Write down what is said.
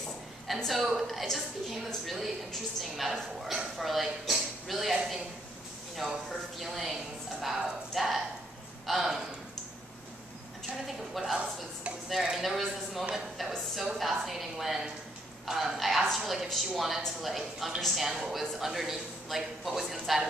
And so it just became this really interesting metaphor for, like, really, I think, you know, her feelings about debt. I'm trying to think of what else was there. I mean, there was this moment that was so fascinating when I asked her, like, if she wanted to, like, understand what was underneath, like, what was inside of